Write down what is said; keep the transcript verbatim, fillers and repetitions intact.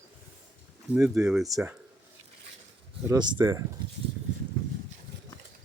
Не дивиться. Росте.